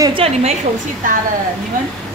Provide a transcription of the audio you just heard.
没有叫你们一口气搭的，你们。